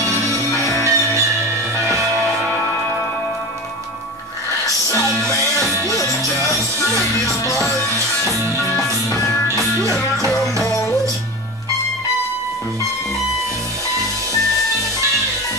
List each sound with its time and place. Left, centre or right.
0.5 s music: left
0.8 s music: right
5.9 s music: left
7.8 s music: right